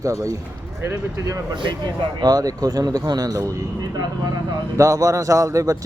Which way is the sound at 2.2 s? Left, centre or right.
Right.